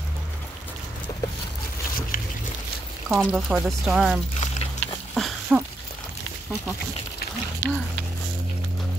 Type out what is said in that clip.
Calm before the storm.